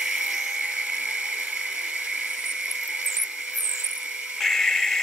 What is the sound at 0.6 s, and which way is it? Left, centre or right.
Dental drill, right.